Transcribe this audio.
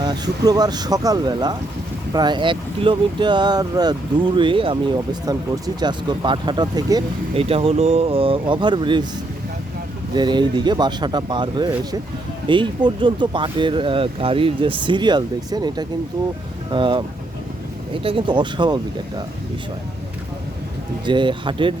শুক্রবার সকালবেলা প্রায় 1 কিলোমিটার দূরে আমি অবস্থান করছি চাঁচকৈড় পাটহাটা থেকে। এটা হলো ওভারব্রিজ যে এই দিকে বাসাটা পার হয়ে এসে এই পর্যন্ত পাটের গাড়ির যে সিরিয়াল দেখছেন, এটা কিন্তু অস্বাভাবিক একটা বিষয় যে হাটের।